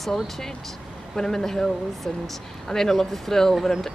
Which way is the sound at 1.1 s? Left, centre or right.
Centre.